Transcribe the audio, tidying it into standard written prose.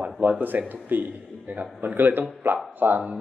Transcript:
100%ทุกปีนะครับมันก็เลยต้องปรับความ